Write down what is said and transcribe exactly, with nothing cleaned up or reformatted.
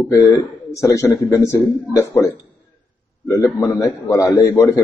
Coupé, sélectionné fi benn cellule, def coller. Loolu lépp mën na nekk. Voilà, léegi boo defee.